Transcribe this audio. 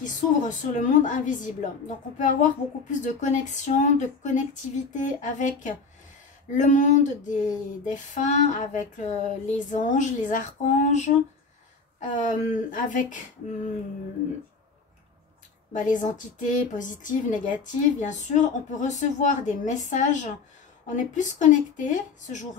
Qui s'ouvre sur le monde invisible. Donc on peut avoir beaucoup plus de connexion, de connectivité avec le monde des défunts, avec les anges, les archanges, avec les entités positives, négatives, bien sûr. On peut recevoir des messages. On est plus connecté ce jour.